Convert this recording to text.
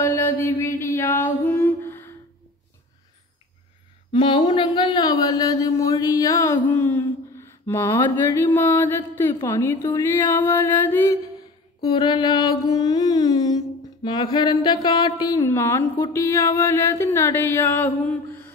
அவளது விழியாகும், மௌனங்கள் அவளது மொழியாகும். மார்கழி மாதத்து பனித்துளி அவளது குரலாகும். மகரந்த காட்டின் மான்குட்டி அவளது நடையாகும்.